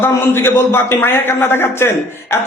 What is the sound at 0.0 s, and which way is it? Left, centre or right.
Speech, left.